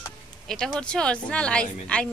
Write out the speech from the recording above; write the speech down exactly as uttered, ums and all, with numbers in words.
এটা হচ্ছে original I I.